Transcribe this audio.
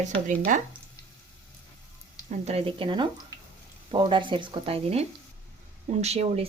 ಸೇರಿಸೋದ್ರಿಂದ. ನಂತರ ಇದಕ್ಕೆ ನಾನು ಪೌಡರ್ ಸೇರಿಸ್ಕೊತಾ ಇದ್ದೀನಿ. ಹುಣಸೆ ಹುಳಿ.